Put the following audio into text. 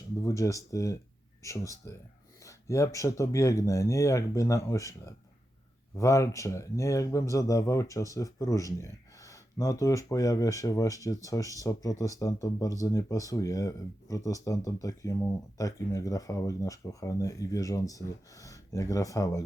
26. Ja przeto biegnę, nie jakby na oślep. Walczę, nie jakbym zadawał ciosy w próżnię. No tu już pojawia się właśnie coś, co protestantom bardzo nie pasuje. Protestantom takim jak Rafałek nasz kochany i wierzący jak Rafałek.